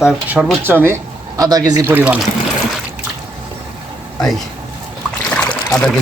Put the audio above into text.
তার সর্বোচ্চ আমি আধা কেজি পরিমাণ, এই আধা কেজি।